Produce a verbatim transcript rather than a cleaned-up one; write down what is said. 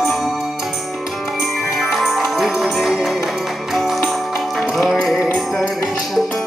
भए दर्शन।